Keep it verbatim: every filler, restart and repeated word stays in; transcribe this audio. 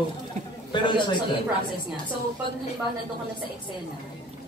Pero it's like that. So, yung process nga. So, pag halimbawa nandun ka na sa eksena,